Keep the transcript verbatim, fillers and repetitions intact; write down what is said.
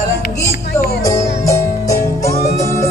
Charanguito.